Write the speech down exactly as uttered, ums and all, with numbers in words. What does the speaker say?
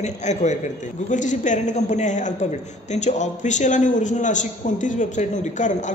Acquire करते. गुगलची जी parent company आहे alphabet, त्यांची ऑफिशियल आणि ओरिजिनल अशी कोणतीच वेबसाईट नव्हती, कारण.